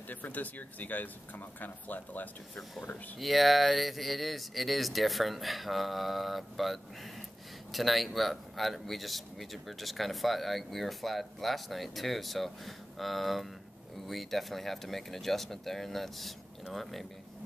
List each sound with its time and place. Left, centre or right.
0.1 s speech: left
3.2 s speech: centre